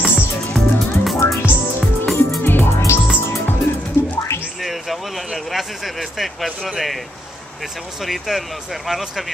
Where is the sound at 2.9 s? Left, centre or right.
Left.